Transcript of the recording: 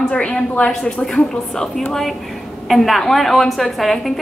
Bronzer and blush. There's like a little selfie light. And that one, oh, I'm so excited. I think